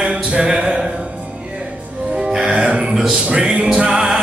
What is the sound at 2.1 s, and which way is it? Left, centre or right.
Music, centre.